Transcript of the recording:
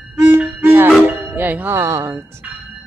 Yeah, he honked.